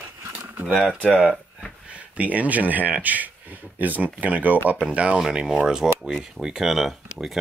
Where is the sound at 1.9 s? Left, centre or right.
Right.